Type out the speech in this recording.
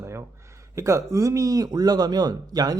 그러니까 음이 올라가면 양이